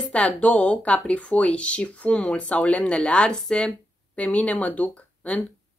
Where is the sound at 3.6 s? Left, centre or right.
Left.